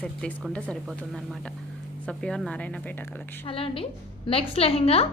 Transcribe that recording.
Set తీసుకుంటే సరిపోతుంది అనమాట. So pure Narayanpet collection. Hello అండి, నెక్స్ట్ లెహెంగా.